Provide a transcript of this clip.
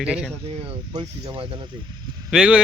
गणेशाचे पळशीच्या मैदानात आहे. वेगवेगळ्या.